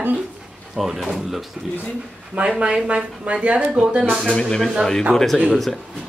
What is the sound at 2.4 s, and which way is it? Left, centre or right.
Speech, right.